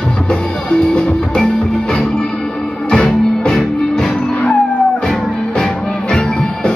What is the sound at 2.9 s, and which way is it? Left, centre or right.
Music, centre.